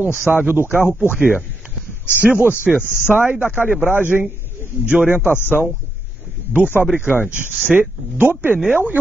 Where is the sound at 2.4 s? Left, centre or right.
Right.